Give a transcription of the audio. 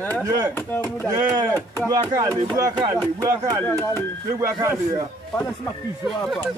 Yeah, yeah. Bwa kale, bwa kale, bwa kale. Men bwa kale a. Pa danse m ap pizo apa.